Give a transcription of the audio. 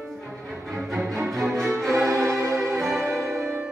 (no speech)